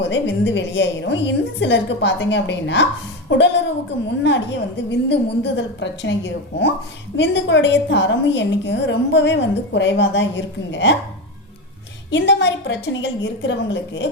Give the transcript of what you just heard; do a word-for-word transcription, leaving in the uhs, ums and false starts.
போதே விந்து வெளியாயிரும். இன்னும் சிலருக்கு பார்த்தீங்க அப்படின்னா உடலுறவுக்கு முன்னாடியே வந்து விந்து முந்துதல் பிரச்சனை இருக்கும். விந்துக்களுடைய தரமும் எண்ணிக்கையும் ரொம்பவே வந்து குறைவாக தான் இருக்குங்க. இந்த மாதிரி பிரச்சனைகள் இருக்கிறவங்களுக்கு.